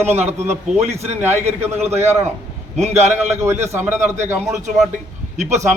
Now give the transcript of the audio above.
നടത്തുന്ന പോലീസിനെ ന്യായീകരിക്കാൻ നിങ്ങൾ തയ്യാറാണോ? മുൻകാലങ്ങളിലൊക്കെ വലിയ സമരം നടത്തിയ കമ്മ്യൂണിസ്റ്റ് പാർട്ടി ഇപ്പൊ.